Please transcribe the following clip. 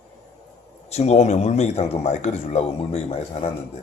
친구 오면 물메기탕 좀 많이 끓여주려고 물메기 많이 사놨는데.